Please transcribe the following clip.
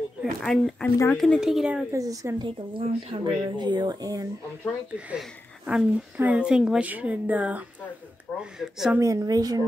I'm not gonna take it out because it's gonna take a long time to review, and I'm trying to think. I'm trying to think what should the zombie invasion.